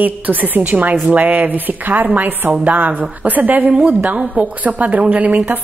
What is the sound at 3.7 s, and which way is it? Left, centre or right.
Speech, right.